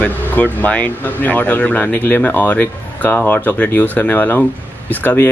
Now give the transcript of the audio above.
With good mind. मैं अपनी hot chocolate बनाने के लिए मैं और एक का hot chocolate use करने वाला हूँ। इसका भी।